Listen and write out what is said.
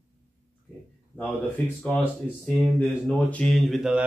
Okay. Now the fixed cost is same, there is no change with the